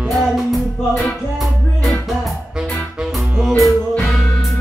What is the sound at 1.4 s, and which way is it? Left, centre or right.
Music, centre.